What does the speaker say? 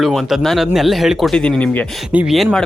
ಬೀಳುವಂಥದ್ದು. ನಾನು ಅದನ್ನೆಲ್ಲ ಹೇಳಿಕೊಟ್ಟಿದ್ದೀನಿ ನಿಮಗೆ. ನೀವು ಏನು.